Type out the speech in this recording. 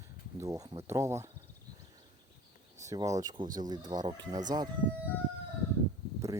Двохметрова. Сівалочку взяли 2 роки назад. При